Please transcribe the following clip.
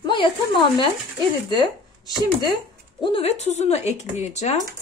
Maya tamamen eridi. Şimdi unu ve tuzunu ekleyeceğim.